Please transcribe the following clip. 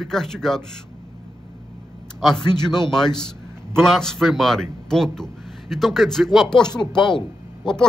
Castigados, a fim de não mais blasfemarem. Ponto. Então, quer dizer, o apóstolo Paulo